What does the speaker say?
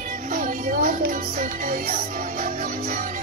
Hey, you're all going the same place.